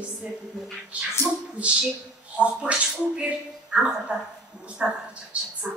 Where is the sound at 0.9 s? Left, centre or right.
Centre.